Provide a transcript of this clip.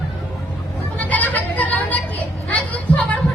पुन्हा त्याला हात लावून टाकी नाही तुझं थोबाड.